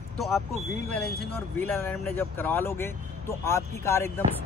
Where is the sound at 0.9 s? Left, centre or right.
Centre.